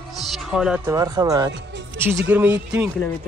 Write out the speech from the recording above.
Ichki holati, marhamat. 327 ming kilometr.